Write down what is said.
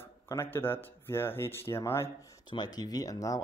Connected that via HDMI to my TV, and now